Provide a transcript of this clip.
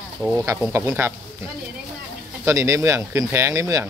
โอ้ ครับผม ขอบคุณครับ ตอนนี้ในเมือง ขึ้นแผงในเมือง